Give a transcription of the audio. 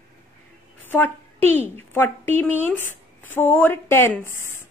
40. 40 means 4 tens.